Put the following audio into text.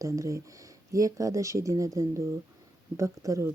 ಅಂತಂದರೆ, ಏಕಾದಶಿ ದಿನದಂದು ಭಕ್ತರು.